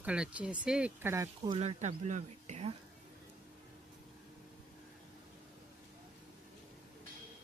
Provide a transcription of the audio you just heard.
వచ్చేసి ఇక్కడ కూలర్ టబ్లో పెట్టా.